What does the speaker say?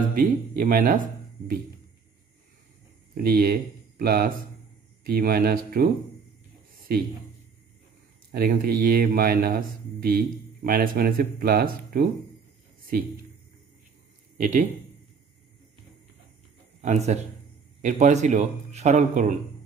B, A minus B, A plus B minus two C, আর এখান থেকে এ minus B minus মাইনাসে plus two C, এটি answer. এরপরে ছিল সরল করুন।